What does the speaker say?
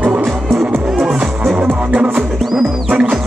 Make them all gonna see me. We moving.